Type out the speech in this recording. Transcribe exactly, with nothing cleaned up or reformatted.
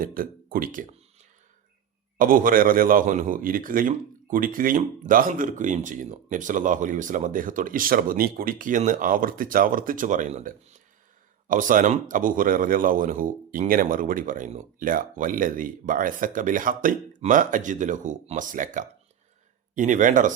എന്നിട്ട് കുടിക്കുക. അബൂ ഹുറൈറ റളിയല്ലാഹു അൻഹു ഇരിക്കുകയും കുടിക്കുകയും ദാഹം തീർക്കുകയും ചെയ്യുന്നു. നബി സല്ലല്ലാഹു അലൈഹി വസല്ലം അദ്ദേഹത്തോട് ഇഷ്റബ്, നീ കുടിക്കുകയെന്ന് ആവർത്തിച്ചാവർത്തിച്ച് പറയുന്നുണ്ട്. അവസാനം അബൂ ഹുറൈറ റളിയല്ലാഹു അൻഹു ഇങ്ങനെ മറുപടി പറയുന്നു, ലാ വല്ലദി ബഅസക ബിൽ ഹഖി മാ അജിദു ലഹു മസ്ലക. ഇനി വേണ്ട.